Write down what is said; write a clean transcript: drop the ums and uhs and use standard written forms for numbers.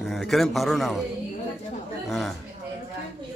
그럼 바로 나와.